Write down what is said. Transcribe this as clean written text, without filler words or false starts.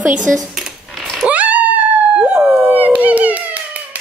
Faces. Woo!